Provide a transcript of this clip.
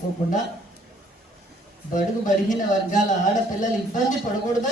బడుగు బలహీన వర్గాల ఆడపిల్లలు ఇబ్బంది పడకూడదు.